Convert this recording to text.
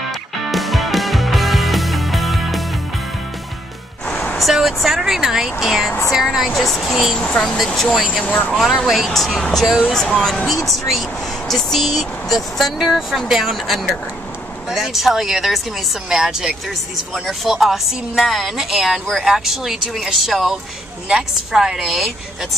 So it's Saturday night, and Sarah and I just came from the joint, and we're on our way to Joe's on Weed Street to see the Thunder from Down Under. Let me tell you, there's going to be some magic. There's these wonderful Aussie men, and we're actually doing a show next Friday. That's